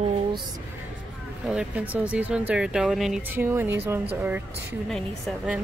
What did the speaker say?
Color pencils. These ones are $1.92 and these ones are $2.97.